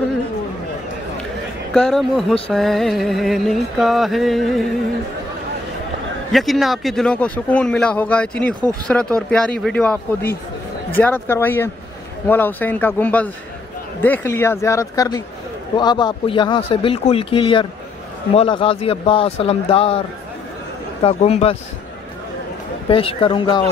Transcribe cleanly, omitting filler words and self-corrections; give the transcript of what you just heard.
करम हुसैन का है। यकीनन आपके दिलों को सुकून मिला होगा। इतनी खूबसूरत और प्यारी वीडियो आपको दी, ज़ियारत करवाई है, मौला हुसैन का गुंबद देख लिया, ज़ियारत कर ली। तो अब आपको यहाँ से बिल्कुल क्लियर मौला गाज़ी अब्बास अलमदार का गुंबद पेश करूँगा।